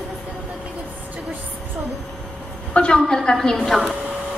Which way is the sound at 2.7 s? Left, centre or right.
Left.